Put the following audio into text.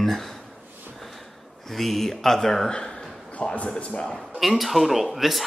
The other closet as well. In total, this